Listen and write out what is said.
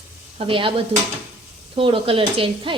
હવે આ બધું થોડો કલર ચેન્જ થાય.